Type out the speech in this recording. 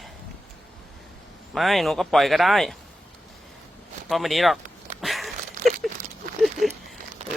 ไม่หนูก็ปล่อยก็ได้ เพราะไม่หนีหรอก